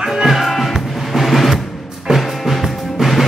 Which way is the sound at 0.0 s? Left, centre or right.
Centre.